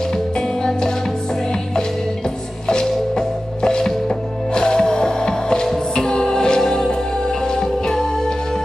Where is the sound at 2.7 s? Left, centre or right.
Centre.